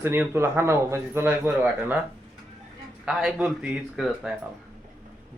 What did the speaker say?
येऊन तुला हाणावं म्हणजे तुला बरं वाटे ना. काय बोलती हीच कळत नाही मला.